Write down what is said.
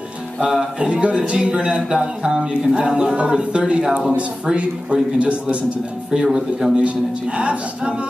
If you go to geneburnett.com, you can download over 30 albums free, or you can just listen to them free or with a donation at geneburnett.com.